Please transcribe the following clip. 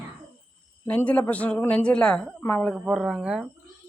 நெஞ்சில் பிரச்சனை இருக்கவங்க நெஞ்சில் மாவிளக்கு போடுறாங்க.